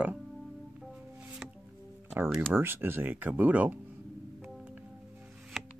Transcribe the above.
Our reverse is a Kabuto.